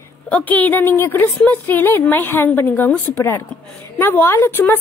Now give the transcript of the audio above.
Okay, இதை நீங்கள் Christmas ட்ரீல இது மாதிரி ஹேங் பண்ணிக்கோங்க, சூப்பராக இருக்கும். நான் வாலை சும்மா.